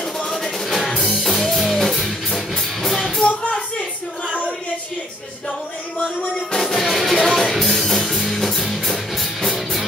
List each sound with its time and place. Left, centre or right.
0.3 s music: centre
3.3 s a sound: left
4.3 s child singing: right
6.6 s music: centre